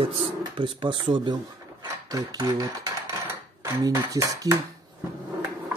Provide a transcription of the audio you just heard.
Приспособил такие вот мини-тиски.